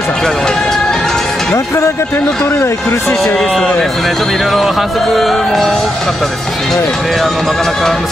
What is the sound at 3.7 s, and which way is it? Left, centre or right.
A man's voice, centre.